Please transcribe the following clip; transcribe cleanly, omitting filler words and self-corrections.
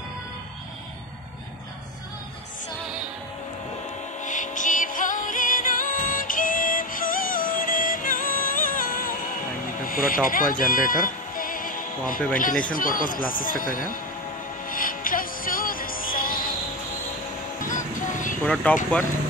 पूरा टॉप पर जनरेटर, वहाँ पे ventilation purpose glasses रखा गया। पूरा टॉप पर।